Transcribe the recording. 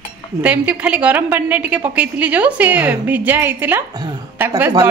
ତ ଏମିତି ଖାଲି ଗରମ ପାଣିରେ ଟିକେ ପକେଇଥିଲି, ଯୋଉ ସେ ଭିଜା ହେଇଥିଲା, ତାକୁ ବାସ୍।